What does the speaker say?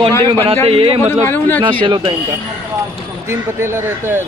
Quantity में बनाते हैं ये, मतलब कितना सेल होता है इनका? 3 पतीला रहता है।